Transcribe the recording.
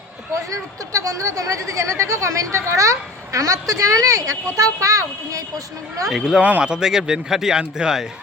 প্রশ্নের উত্তরটা বন্ধুরা তোমরা যদি জেনে থাকো কমেন্টটা করো, আমার তো জানা নেই। আর কোথাও পাও তুমি এই প্রশ্নগুলো? এগুলো আমার মাথা থেকে ব্রেন খাটিয়ে আনতে হয়।